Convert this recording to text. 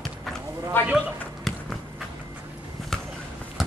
Aiuto!